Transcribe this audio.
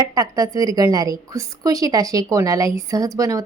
टाकताच विरघळणारे खुसखुशीत असे कोणालाही सहज बनवता.